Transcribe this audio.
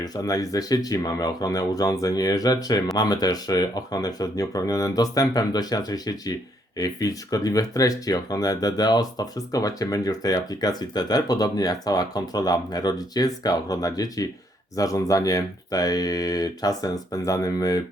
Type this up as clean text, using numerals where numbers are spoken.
Już analizę sieci, mamy ochronę urządzeń rzeczy, mamy też ochronę przed nieuprawnionym dostępem do naszej sieci, filtr szkodliwych treści, ochronę DDoS, to wszystko właśnie będzie już w tej aplikacji Tether, podobnie jak cała kontrola rodzicielska, ochrona dzieci, zarządzanie tutaj czasem spędzanym.